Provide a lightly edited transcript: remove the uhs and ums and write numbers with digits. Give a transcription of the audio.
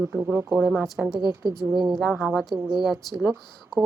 টুকরো করে মাঝখান থেকে একটু জুড়ে নিলাম, হাওয়াতে উড়ে যাচ্ছিলো খুব।